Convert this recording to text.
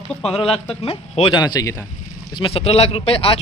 आपको 15 लाख तक में हो जाना चाहिए था। इसमें 17 लाख रुपए आ।